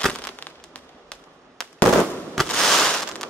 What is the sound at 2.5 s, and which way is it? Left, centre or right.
Fireworks, centre.